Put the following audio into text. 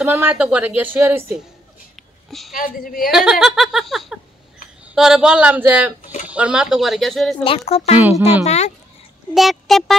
তোমার মা তো ঘরে গিয়ে শুয়ে রইছে। তোরে বললাম যে ওর মা তো ঘরে গিয়ে শুয়ে রইছে। দেখো পান্তা ভাত দেখতে।